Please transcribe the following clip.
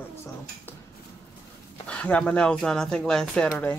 So I got my nails done, I think, last Saturday.